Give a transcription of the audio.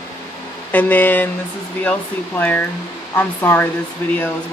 And then this is VLC player. I'm sorry this video is